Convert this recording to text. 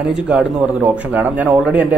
Manage card എന്ന് പറഞ്ഞൊരു option കാണാം. ഞാൻ ഓൾറെഡി എന്റെ